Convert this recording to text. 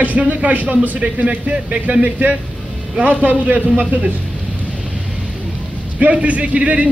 İhtiyaçlarının karşılanması beklenmekte ve hatta bu dayatılmaktadır. 400 vekil verin.